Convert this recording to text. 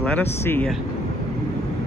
Let us see you.